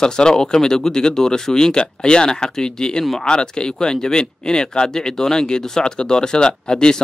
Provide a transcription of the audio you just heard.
Sarsare oo ka mid ah guddiga doorashooyinka ayaana xaqiijiyey in mucaaradka ay ku hanjabeen inay qaadici doonaan geedi socodka doorashada haddii.